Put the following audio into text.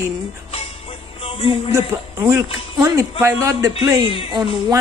Will only pilot the plane on